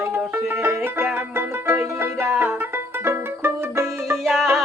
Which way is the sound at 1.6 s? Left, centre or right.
Right.